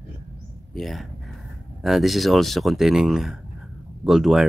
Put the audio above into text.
Yeah. This is also containing gold wire.